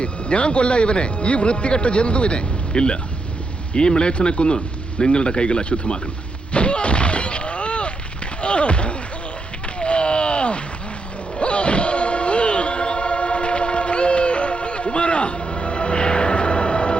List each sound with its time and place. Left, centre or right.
0.0 s speech: left
6.5 s artillery fire: left
8.4 s a sound: left